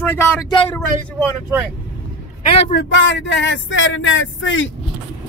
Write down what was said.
Drink all the Gatorades you want to drink. Everybody that has sat in that seat.